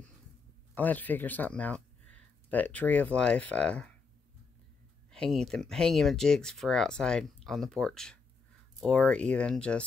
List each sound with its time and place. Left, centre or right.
0.7 s speech: centre
5.1 s speech: centre